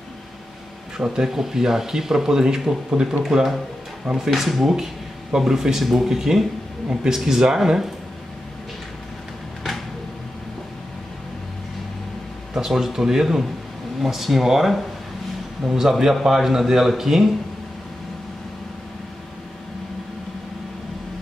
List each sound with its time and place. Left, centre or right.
0.9 s speech: centre
4.3 s speech: centre
12.5 s speech: centre